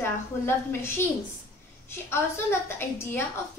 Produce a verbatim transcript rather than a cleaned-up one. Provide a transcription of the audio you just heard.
Who loved machines. She also loved the idea of